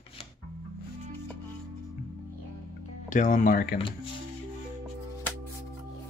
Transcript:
Dylan Larkin.